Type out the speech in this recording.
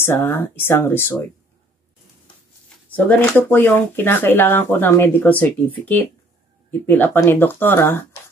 Sa isang resort. So, ganito po yung kinakailangan ko na medical certificate. I-fill up ni doktora.